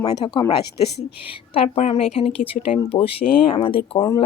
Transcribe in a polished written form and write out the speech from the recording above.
ঘুমায় থাকো, আমরা আসতেছি। তারপর আমরা এখানে কিছু টাইম বসে আমাদের গরম।